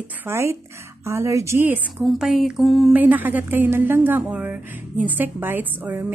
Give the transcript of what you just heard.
Fight allergies. Kung may nakagat kayo ng langgam or insect bites or